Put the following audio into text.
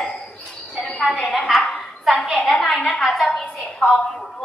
เชิญทุกท่านเลยนะคะ สังเกตด้านในนะคะ จะมีเศษทองอยู่ด้